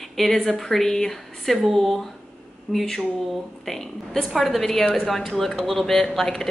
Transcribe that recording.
It is a pretty civil, mutual thing. This part of the video is going to look a little bit like a